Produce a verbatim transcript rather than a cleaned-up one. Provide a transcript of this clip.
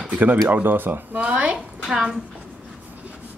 It cannot be outdoors. Ah. Boy, come.